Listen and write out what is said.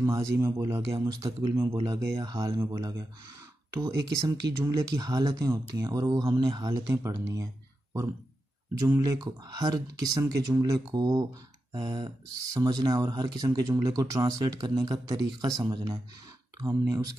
माजी में बोला गया, मुस्तकबिल में बोला गया या हाल में बोला गया। तो एक किस्म की जुमले की हालतें होती हैं और वो हमने हालतें पढ़नी हैं और जुमले को, हर किस्म के जुमले को समझना है और हर किस्म के जुमले को ट्रांसलेट करने का तरीक़ा समझना है। तो हमने उस।